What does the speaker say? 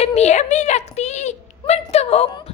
เมียไม่รักพี่มันทม